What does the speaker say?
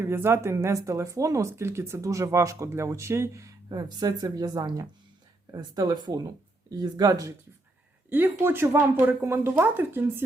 В'язати не з телефону, оскільки це дуже важко для очей, все це в'язання з телефону і з гаджетів. І хочу вам порекомендувати в кінці.